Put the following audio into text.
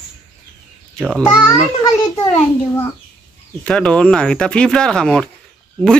ইয়া আল্লাহ, তান খালি তো রান দিব। ইটা ডর না, ইটা পিঁপড়ার কামড়।